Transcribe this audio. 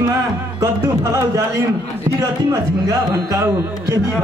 कद्दु फलाउ जालिम, पिरतीमा झिङ्गा भन्काउ केही।